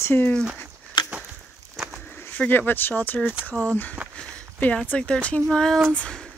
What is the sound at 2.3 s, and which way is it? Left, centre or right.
Speech, left.